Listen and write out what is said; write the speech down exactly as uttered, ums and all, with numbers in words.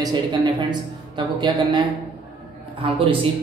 Set करना है friends. तो आपको क्या करना है, हमको रिसीव।